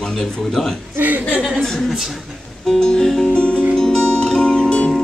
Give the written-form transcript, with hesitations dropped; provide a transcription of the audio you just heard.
One day before we die.